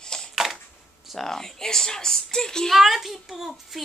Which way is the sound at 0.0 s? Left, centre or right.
Centre.